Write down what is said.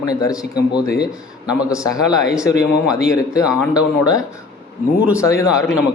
தரிசிக்கும் போது நமக்கு சகல ஐஸ்வர்யமும் அதிகரித்து ஆண்டவனோட 100% அருள் நமக்கு.